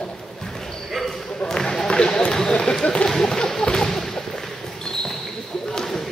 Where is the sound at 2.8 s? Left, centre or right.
Left.